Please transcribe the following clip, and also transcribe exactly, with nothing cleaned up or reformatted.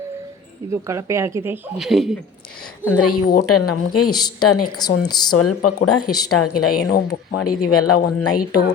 ಇದು ಕಳಪೆ ಆಗಿದೆ. ಅಂದರೆ ಈ ಹೋಟೆಲ್ ನಮಗೆ ಇಷ್ಟನೇ ಒಂದು ಸ್ವಲ್ಪ ಕೂಡ ಇಷ್ಟ ಆಗಿಲ್ಲ. ಏನೋ ಬುಕ್ ಮಾಡಿದ್ದೀವಲ್ಲ ಒಂದು ನೈಟು.